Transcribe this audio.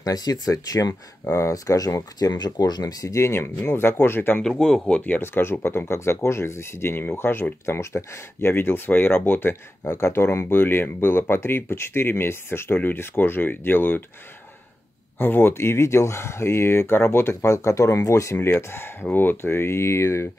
Относиться, чем, скажем, к тем же кожаным сиденьям. Ну, за кожей там другой уход, я расскажу потом, как за кожей, за сиденьями ухаживать, потому что я видел свои работы, которым было по 3, по 4 месяца, что люди с кожей делают. Вот, и видел и работы, по которым 8 лет, вот, и